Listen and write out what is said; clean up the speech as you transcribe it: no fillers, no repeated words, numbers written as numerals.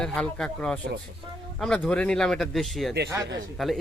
হালকা ক্রস আছে, আমরা ধরে নিলাম এটা দেশি আছে। দেশি, হ্যাঁ। তাহলে।